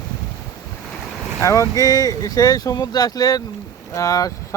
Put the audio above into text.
এবং কি সেই সমুদ্রে আসলে।